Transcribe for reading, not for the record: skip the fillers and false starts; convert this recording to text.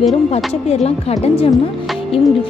வெறும் பச்சை பயிரெலாம் கடைஞ்சோம்னா இவங்களுக்கு.